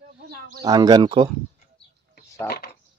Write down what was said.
आंगन को साफ।